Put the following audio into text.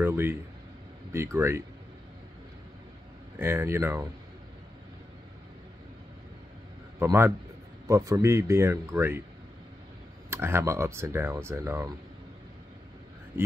Really be great. And, you know, but for me being great, I have my ups and downs, and